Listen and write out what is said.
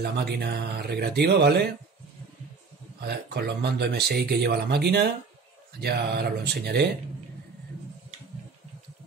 La máquina recreativa, ¿vale? Con los mandos MSI que lleva la máquina, ya ahora lo enseñaré.